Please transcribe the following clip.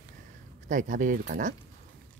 2人食べれるかな。